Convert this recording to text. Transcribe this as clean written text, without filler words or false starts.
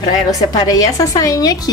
Pra ela eu separei essa sainha aqui.